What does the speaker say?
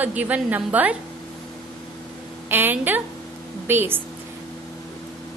A given number and base.